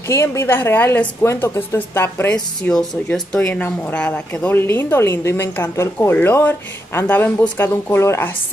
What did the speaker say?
Aquí en vida real les cuento que esto está precioso. Yo estoy enamorada. Quedó lindo, lindo y me encantó el color. Andaba en busca de un color así.